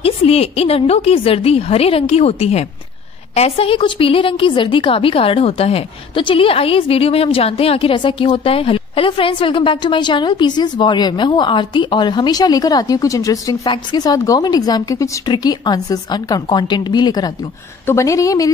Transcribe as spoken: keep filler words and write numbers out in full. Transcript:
इसलिए इन अंडों की जर्दी हरे रंग की होती है। ऐसा ही कुछ पीले रंग की जर्दी का भी कारण होता है। तो चलिए आइए इस वीडियो में हम जानते हैं आखिर ऐसा क्यों होता है। Hello friends, welcome back to my channel P C S Warrior. मैं हूं आरती और हमेशा लेकर आती हूँ कुछ इंटरेस्टिंग फैक्ट्स के साथ गवर्नमेंट एग्जाम के कुछ tricky answers and content भी लेकर आती हूँ। तो बने रहिए मेरी।